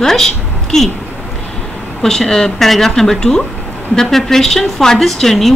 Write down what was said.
कश की। Paragraph number 2, the preparation for this journey.